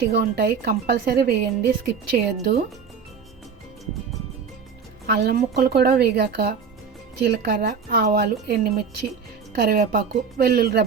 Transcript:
ఉంటాయి. కంపల్సరీ వేయండి, స్కిప్ చేయొద్దు. అల్లం ముక్కలు కూడా వేగాక జీలకర్ర, ఆవాలు, ఎండుమిర్చి, కరివేపాకు, వెల్లుల్లి.